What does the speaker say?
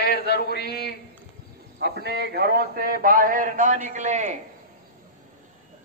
गैर जरूरी अपने घरों से बाहर ना निकलें।